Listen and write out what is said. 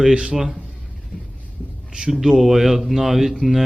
Вийшла. Чудово, я навіть не.